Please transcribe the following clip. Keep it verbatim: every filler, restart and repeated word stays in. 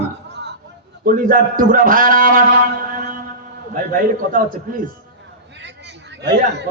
কলিজার টুকরা ভাইয়ারা আমার, ভাই বাইরে কথা হচ্ছে প্লিজ ভাইয়া।